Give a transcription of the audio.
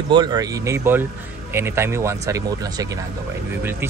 Or enable anytime you want. Sa remote lang siya ginagawa. And we will teach